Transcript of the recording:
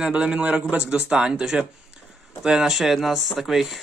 Nebyly minulý rok vůbec k dostání, takže to je naše jedna z takových.